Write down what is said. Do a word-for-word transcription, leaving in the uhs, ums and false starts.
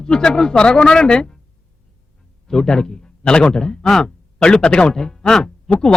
చూస్తే కొంచెం త్వరగా ఉన్నాడండి. చూడ్డానికి నల్లగా ఉంటాడా? ఆ, కళ్ళు పెద్దగా ఉంటాయి? ఆ. ముక్కు.